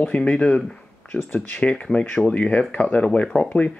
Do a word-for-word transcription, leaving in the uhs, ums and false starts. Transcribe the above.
Multimeter just to check, make sure that you have cut that away properly.